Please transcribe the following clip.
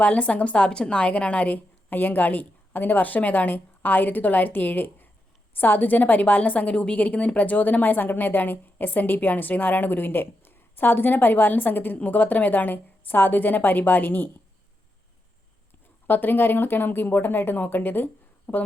പരിപാലന സംഘം സ്ഥാപിച്ച നായകനാണ് ആര്? അയ്യങ്കാളി. അതിന്റെ വർഷം ഏതാണ്? 1907. സാധുജന പരിപാലന സംഘം രൂപീകരിക്കുന്നതിന് പ്രചോദനമായ സംഘടന ഏതാണ്? SNDP ആണ്, ശ്രീനാരായണ ഗുരുവിന്റെ. സാധുജന പരിപാലന സംഘത്തിന് മുഖപത്രം ഏതാണ്? സാധുജന പരിപാലിനി. അപ്പോൾ അത്രയും കാര്യങ്ങളൊക്കെയാണ് നമുക്ക് ഇമ്പോർട്ടന്റ് ആയിട്ട് നോക്കേണ്ടത്. അപ്പോൾ.